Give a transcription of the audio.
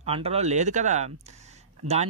అండర్లో లేదు కదా. దాన్ని.